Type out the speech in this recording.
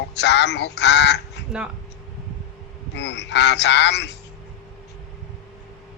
63 65 เนาะ 53